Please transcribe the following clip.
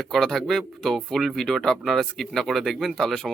করা থাকবে। তো ফুল ভিডিওটা আপনারা স্কিপ না করে দেখবেন, তাহলে।